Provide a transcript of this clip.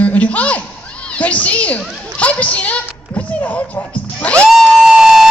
Ado. Hi! Great to see you. Hi, Christina. Christina Hendricks. Right?